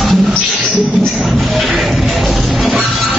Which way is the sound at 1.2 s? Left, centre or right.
Centre.